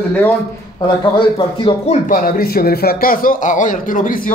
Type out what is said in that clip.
De León, al acabar el partido, culpan a Brizio del fracaso. A hoy Arturo Brizio.